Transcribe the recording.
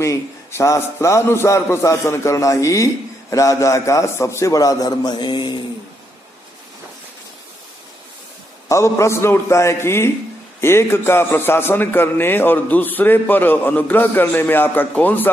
में शास्त्रानुसार प्रशासन करना ही राजा का सबसे बड़ा धर्म है। अब प्रश्न उठता है कि एक का प्रशासन करने और दूसरे पर अनुग्रह करने में आपका कौन सा